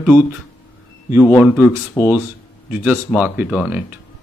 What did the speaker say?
Tooth you want to expose, you just mark it on it.